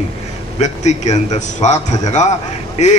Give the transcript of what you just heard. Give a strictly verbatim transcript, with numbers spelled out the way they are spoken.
व्यक्ति के अंदर स्वार्थ जगा। एक।